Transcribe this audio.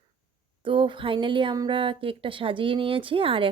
তো ফাইনালি আমরা কেকটা সাজিয়ে নিয়েছি। আর